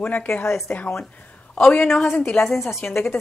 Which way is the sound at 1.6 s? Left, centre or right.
Centre.